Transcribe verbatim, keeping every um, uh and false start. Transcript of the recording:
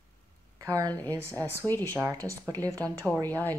Carl is a Swedish artist but lived on Tory Island.